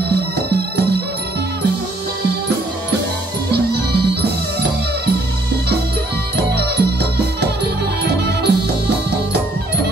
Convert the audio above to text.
(no speech)